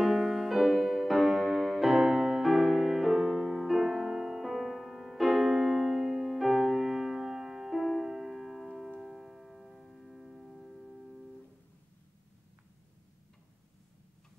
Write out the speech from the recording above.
(no speech)